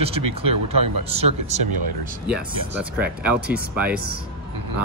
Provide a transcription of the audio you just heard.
Just to be clear, we're talking about circuit simulators. Yes, that's correct. LTspice.